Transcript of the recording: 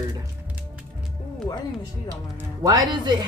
Ooh, I didn't even see that one. Man. Why does it